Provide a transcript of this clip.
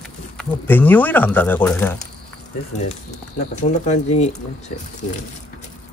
もう紅オイランだね、これね。ですね。なんかそんな感じになっちゃいますね。